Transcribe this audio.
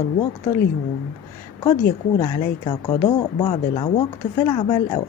الوقت اليوم. قد يكون عليك قضاء بعض الوقت في العمل أو.